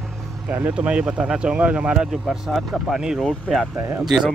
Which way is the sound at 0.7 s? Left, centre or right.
Right.